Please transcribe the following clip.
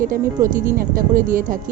এটা আমি প্রতিদিন একটা করে দিয়ে থাকি।